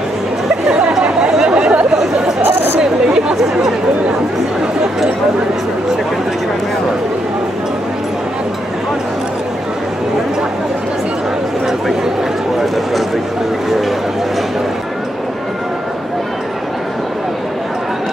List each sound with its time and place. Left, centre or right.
1.3 s chatter: centre
2.4 s chatter: right
2.8 s chatter: centre